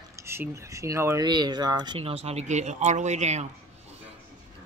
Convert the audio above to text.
She know what it is, y'all. She knows how to get it all the way down.